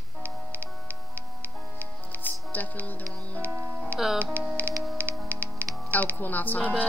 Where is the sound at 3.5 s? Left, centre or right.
Right.